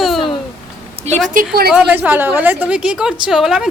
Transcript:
Lipstick পরেছে। ও বেশ ভালো। বলে তুমি কি করছো? বলে আমি।